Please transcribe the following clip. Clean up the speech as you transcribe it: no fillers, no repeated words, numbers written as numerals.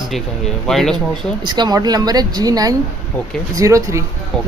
देखेंगे wireless mouse है। इसका मॉडल नंबर है G903।